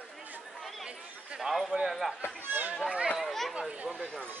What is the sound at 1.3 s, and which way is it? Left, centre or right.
Clip-clop, centre.